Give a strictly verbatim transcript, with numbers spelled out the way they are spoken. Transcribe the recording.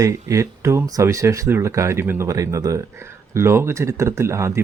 ഏറ്റവും സവിശേഷതയുള്ള കാര്യമെന്ന് പറയുന്നത് ലോക ചരിത്രത്തിൽ ആദ്യം.